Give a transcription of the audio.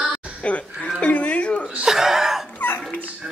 Look at these.